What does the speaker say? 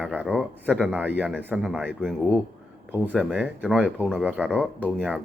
ကတော့11နာရီကနေ12နာရီအတွင်းကိုဖုန်းဆက်မယ်ကျွန်တော်ရဲ့ဖုန်းနံပါတ်ကတော့39။